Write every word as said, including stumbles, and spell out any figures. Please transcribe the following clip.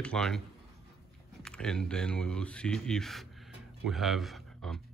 Line, and then we will see if we have um,